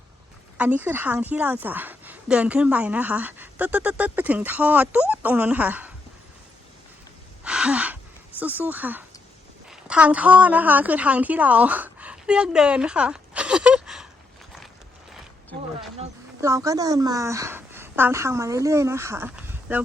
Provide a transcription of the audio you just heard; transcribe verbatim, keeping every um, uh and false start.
อันนี้คือทางที่เราจะเดินขึ้นไปนะคะ ตึ๊ดตึ๊ดตึ๊ดตึ๊ดไปถึงท่อตุ๊ดตรงนั้นค่ะ สู้ๆค่ะ ทางท่อนะคะ คือทางที่เราเลือกเดินค่ะ เราก็เดินมาตามทางมาเรื่อยๆนะคะ แล้ว